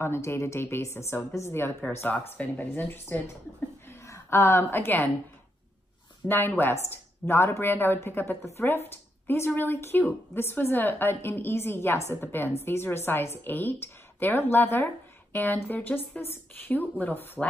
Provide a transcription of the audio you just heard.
On a day-to-day basis. So this is the other pair of socks if anybody's interested. Again, Nine West, not a brand I would pick up at the thrift. These are really cute. This was an easy yes at the bins. These are a size 8. They're leather and they're just this cute little flat.